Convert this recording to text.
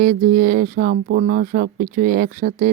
ধুয়ে সম্পূর্ণ সব কিছু একসাথে।